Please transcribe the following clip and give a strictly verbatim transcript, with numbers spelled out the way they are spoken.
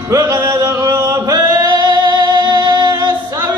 ქვეყანა და ყველაფერს.